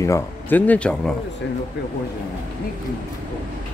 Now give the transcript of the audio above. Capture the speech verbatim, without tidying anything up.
いな。全然ちゃうな。せんろっぴゃくごじゅうえん。